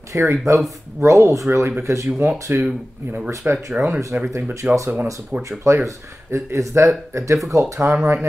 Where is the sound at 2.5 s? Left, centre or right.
Right.